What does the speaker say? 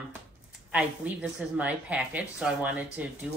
I believe this is my package, so I wanted to do